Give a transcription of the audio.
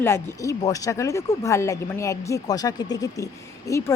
লাগে। এই বর্ষাকালে তো খুব ভালো লাগে, মানে একঘেয়ে কষা খেতে খেতে এই।